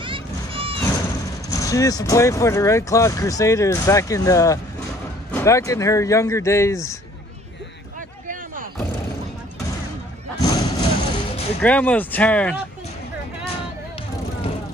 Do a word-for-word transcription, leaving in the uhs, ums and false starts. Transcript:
She used to play for the Red Cloud Crusaders back in the back in her younger days. Grandma. The grandma's turn.